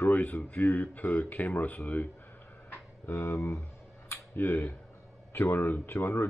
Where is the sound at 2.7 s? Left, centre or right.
Left.